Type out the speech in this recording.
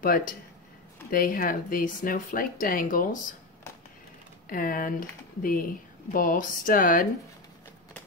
But they have the snowflake dangles and the ball stud.